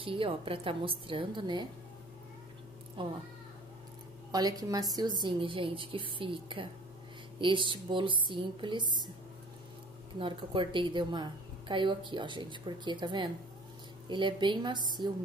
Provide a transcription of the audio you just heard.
Aqui, ó, pra tá mostrando, né? Ó, olha que maciozinho, gente, que fica este bolo simples. Na hora que eu cortei, deu uma... Caiu aqui, ó, gente, porque, tá vendo? Ele é bem macio.